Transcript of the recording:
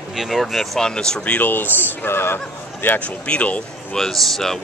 Inordinate fondness for Beatles, the actual Beatle, was